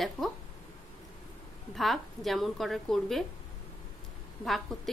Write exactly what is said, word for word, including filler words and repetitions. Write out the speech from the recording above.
দেখো ভাগ যেমন করার করবে, ভাগ করতে।